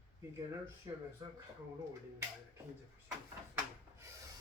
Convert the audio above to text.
위견을 수염에서 가로로 올린다. 이렇게 이제 보시면 되겠습니다.